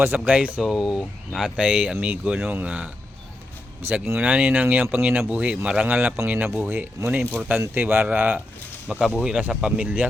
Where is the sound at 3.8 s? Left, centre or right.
Right.